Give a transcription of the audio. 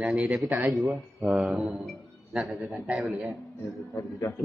Ni tapi tak laju lah. Nak santai-santai boleh eh.